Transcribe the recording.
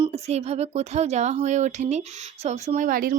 সেইভাবে কোথাও যাওয়া হয়ে ওঠেনি, সবসময় বাড়ির।